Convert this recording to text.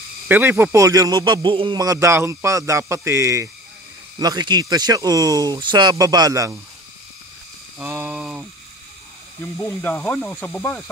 Pero ipo-foliar mo ba buong mga dahon pa dapat eh nakikita siya o sa baba lang? Yung buong dahon o sa baba?